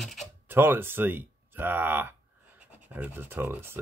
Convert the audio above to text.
Toilet seat. Ah, there's the toilet seat.